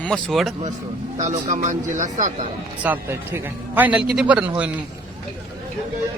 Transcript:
म्हसवड. म्हसवड, तालुका माण, जिल्हा सातारा. चालतंय, ठीक आहे. फायनल किती पर्यंत होईल?